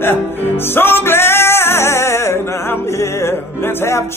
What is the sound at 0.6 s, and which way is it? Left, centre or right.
Music, left.